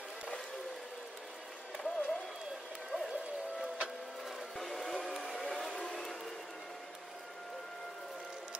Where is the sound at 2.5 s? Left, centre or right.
Centre.